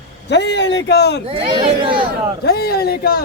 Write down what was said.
Jai Hallikar, Jai Hallikar.